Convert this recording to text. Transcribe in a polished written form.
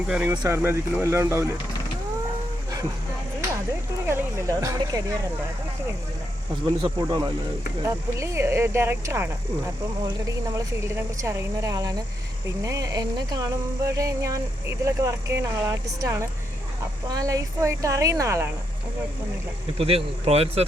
കാര്യങ്ങൾ സ്റ്റാർ മാജിക്കിലും എല്ലാം ഉണ്ടാവില്ലേ? അത് വിട്ടൊരു കളിയില്ലല്ലോ, അത് നമ്മുടെ കരിയർ അല്ലേ, അത് വിട്ട് കളിയില്ല. ഹസ്ബൻഡ് സപ്പോർട്ടാണോ? പുള്ളി ഡയറക്ടറാണ്. അപ്പം ഓൾറെഡി നമ്മൾ ഫീൽഡിനെ കുറിച്ച് അറിയുന്ന ഒരാളാണ്. പിന്നെ എന്നെ കാണുമ്പോഴേ ഞാൻ ഇതിലൊക്കെ വർക്ക് ചെയ്യുന്ന ആർട്ടിസ്റ്റാണ്. അപ്പോൾ ആ ലൈഫുമായിട്ട് അറിയുന്ന ആളാണ്, അത് കുഴപ്പമൊന്നുമില്ല. ഈ പുതിയ പ്രോജക്ട്സ്.